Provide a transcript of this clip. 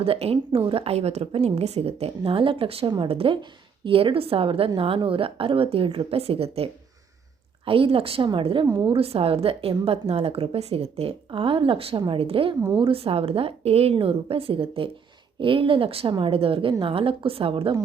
850 ರೂಪಾಯಿ ನಿಮಗೆ ಸಿಗುತ್ತೆ. 4 ಲಕ್ಷ ಮಾಡಿದ್ರೆ 2467 ರೂಪಾಯಿ ಸಿಗುತ್ತೆ. 5 ಲಕ್ಷ ಮಾಡಿದ್ರೆ 3084 ರೂಪಾಯಿ ಸಿಗುತ್ತೆ. 6 ಲಕ್ಷ ಮಾಡಿದರೆ 3700 ರೂಪಾಯಿ ಸಿಗುತ್ತೆ. 7 ಲಕ್ಷ ಮಾಡಿದವ್ರಿಗೆ 4000.